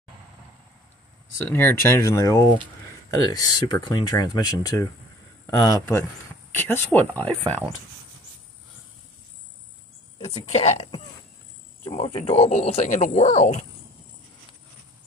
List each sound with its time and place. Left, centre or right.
1.4 s speech: centre
10.2 s speech: left